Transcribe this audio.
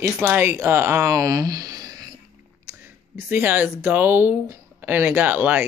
It's like, you see how it's gold and it got